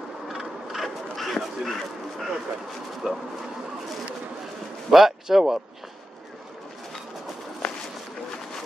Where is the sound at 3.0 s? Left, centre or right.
Centre.